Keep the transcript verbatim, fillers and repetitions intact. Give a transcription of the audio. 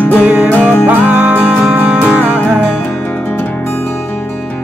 Way up high.